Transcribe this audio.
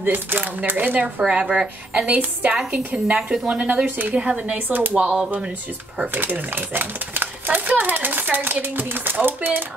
This dome. They're in there forever, and they stack and connect with one another, so you can have a nice little wall of them, and it's just perfect and amazing. Let's go ahead and start getting these open.